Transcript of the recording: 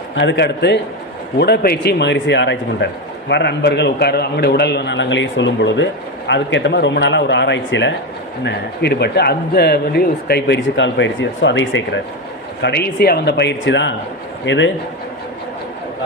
அதுக்கடுத்து உடற்பயிற்சி மகரிஷி ஆராய்ச்சி பண்ணுறார். வர நண்பர்கள் உட்கார அவங்களுடைய உடல் நலங்களையும் சொல்லும் பொழுது அதுக்கேற்ற மாதிரி ரொம்ப நாளாக ஒரு ஆராய்ச்சியில் என்ன ஈடுபட்டு அந்த வந்து கைப்பயிற்சி கால் பயிற்சி, ஸோ அதையும் சேர்க்கிறார். கடைசியாக வந்த பயிற்சி தான் எது?